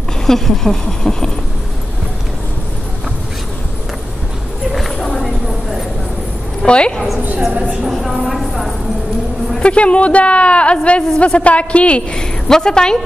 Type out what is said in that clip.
Oi? Porque muda, às vezes você tá aqui, você tá em